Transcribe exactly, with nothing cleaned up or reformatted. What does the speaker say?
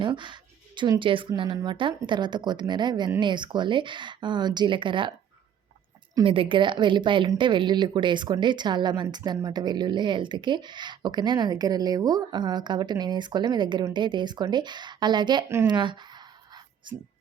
చూన్ చేసుకున్నాను అనమాట. తర్వాత కొత్తిమీర ఇవన్నీ వేసుకోవాలి. జీలకర్ర, మీ దగ్గర వెల్లిపాయలు ఉంటే వెల్లుల్లి కూడా వేసుకోండి, చాలా మంచిది అనమాట వెల్లుల్లి హెల్త్కి. ఓకేనా? నా దగ్గర లేవు కాబట్టి నేను వేసుకోవాలి, మీ దగ్గర ఉంటే అయితే వేసుకోండి. అలాగే.